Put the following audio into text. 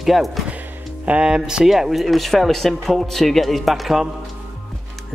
Go. So yeah, it was fairly simple to get these back on.